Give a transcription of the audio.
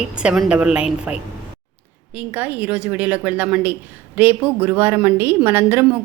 7995. ఇంకా ఈరోజు వీడియోలోకి వెళ్దామండి. రేపు గురువారం అండి. మనందరము.